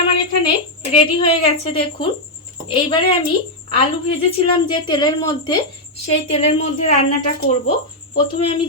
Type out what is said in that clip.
আমার এখানে রেডি হয়ে গেছে দেখুন। এইবারে আমি আলু ভেজেছিলাম যে তেলের মধ্যে, সেই তেলের মধ্যে রান্নাটা করব। প্রথমে আমি